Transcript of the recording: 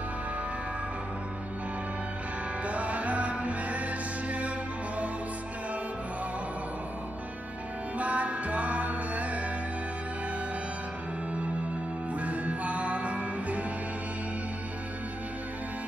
But I miss you most of all, my darling, when autumn leaves.